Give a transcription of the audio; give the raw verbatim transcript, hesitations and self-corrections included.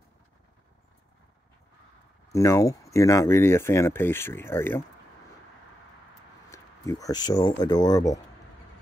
No, you're not really a fan of pastry, are you? You are so adorable.